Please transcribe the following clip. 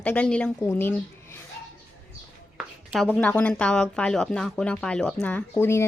Tagal nilang kunin. Tawag na ako ng tawag, follow up na ako ng follow up na kunin na.